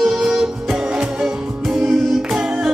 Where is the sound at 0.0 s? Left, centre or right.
Centre.